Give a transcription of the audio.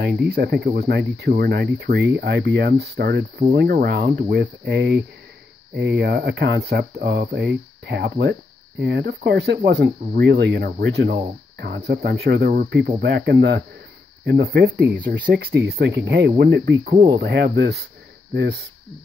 90s, I think it was 92 or 93, IBM started fooling around with a concept of a tablet. And of course, it wasn't really an original concept. I'm sure there were people back in the 50s or 60s thinking, hey, wouldn't it be cool to have this